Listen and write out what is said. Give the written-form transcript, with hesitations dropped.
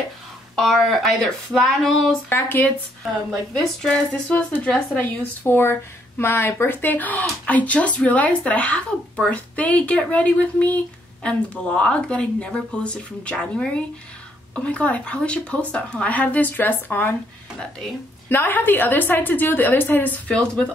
Are either flannels, jackets, like this dress. This was the dress that I used for my birthday. I just realized that I have a birthday get ready with me and vlog that I never posted from January. Oh my god, I probably should post that, huh? I had this dress on that day. Now I have the other side to do. The other side is filled with